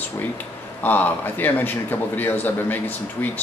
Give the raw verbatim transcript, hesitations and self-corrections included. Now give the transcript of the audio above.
Week. Um, I think I mentioned in a couple of videos I've been making some tweaks.